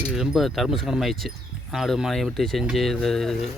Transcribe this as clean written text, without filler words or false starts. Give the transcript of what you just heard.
ரொம்ப தர்ம சங்கடமாயிடுச்சு. ஆடு மாடையை விட்டு செஞ்சு இது.